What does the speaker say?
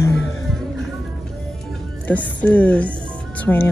This is 20.